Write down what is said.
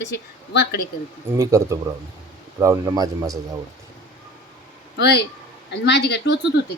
तसे वाकडे करते. मी करतो ब्राउनी. ब्राउनीला माझी मसाज आवडते. होय, आणि माझी काय टोचत होते.